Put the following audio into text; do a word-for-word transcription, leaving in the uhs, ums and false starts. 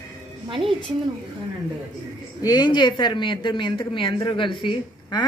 Money ఇచ్చింది నువ్వు. ఏం చేశారు మీ ఇద్దరు? మీ ఇంతకు మీ అందరూ కలిసి? ఆ?